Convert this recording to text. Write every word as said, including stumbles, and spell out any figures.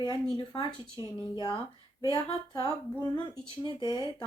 Veya nilüfer çiçeğinin yağı veya hatta burnun içine de.